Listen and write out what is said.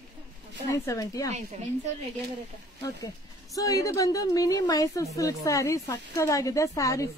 970. Okay, so ಇದು ಬಂದು mini Mysuru silk sari, ಸಕ್ಕದಾಗಿದೆ sari.